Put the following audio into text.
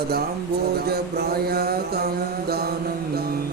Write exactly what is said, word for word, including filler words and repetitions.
సదాంబోజ ప్రాయాకాందానం.